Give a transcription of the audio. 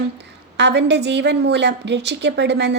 അവന്റെ ജീവൻ മൂലം രക്ഷിക്കപ്പെടുമെന്ന്.